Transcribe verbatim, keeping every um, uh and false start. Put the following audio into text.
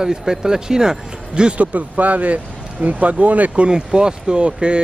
Rispetto alla Cina, giusto per fare un paragone con un posto che